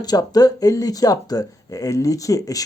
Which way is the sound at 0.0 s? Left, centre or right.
Left.